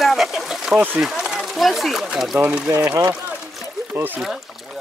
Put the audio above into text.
Fosi. Fosi. I don't even, huh? Fosi.